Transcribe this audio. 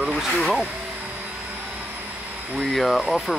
Go to its new home. We offer